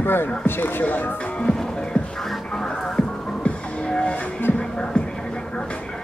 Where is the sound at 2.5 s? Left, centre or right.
Centre.